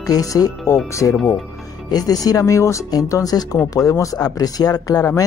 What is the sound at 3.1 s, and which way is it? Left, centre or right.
Speech, left.